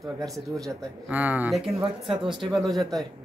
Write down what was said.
तो घर से दूर जाता है। हाँ। लेकिन वक्त के साथ वो स्टेबल हो जाता है।